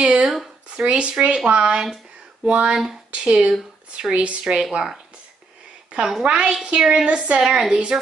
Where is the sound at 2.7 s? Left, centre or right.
Centre.